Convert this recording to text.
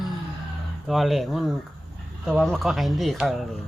ตัวเลขมัน แต่ว่ามันเขาให้ดีคักเลย